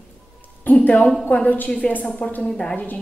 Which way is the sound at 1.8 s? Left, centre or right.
Left.